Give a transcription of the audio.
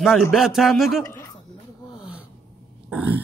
Not your bedtime, nigga.